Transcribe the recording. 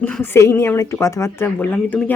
সেই নিয়ে আমরা একটু কথাবার্তা বললাম যে তুমি কি।